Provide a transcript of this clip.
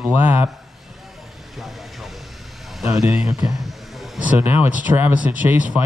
Lap. Oh, did he? Okay. So now it's Travis and Chase fighting.